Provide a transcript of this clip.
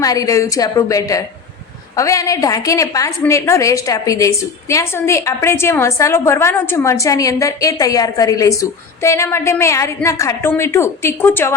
મારી રહ્યું છે આપણું બેટર. હવે આને ઢાંકીને 5 મિનિટનો રેસ્ટ આપી દઈશું. ત્યાં સુધી આપણે જે મસાલો ભરવાનો છે મરચાંની અંદર એ તૈયાર કરી લઈશું. તો એના માટે મેં આ રીતના ખાટું મીઠું તીખું ચવાણું.